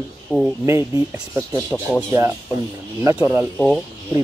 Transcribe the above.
or may be expected to cause their unnatural or